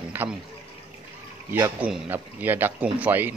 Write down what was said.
ทำเหยื่อกุ้งนะครับ เหยื่อดักกุ้งฝอย